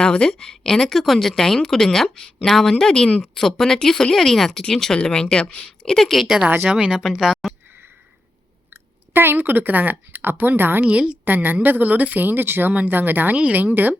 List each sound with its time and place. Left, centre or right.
0.0 s a woman's voice: centre
5.8 s a woman's voice: centre
6.2 s speech: centre
8.7 s speech: right
10.8 s a woman's voice: right
11.3 s speech: right
13.3 s a woman's voice: right
13.6 s speech: right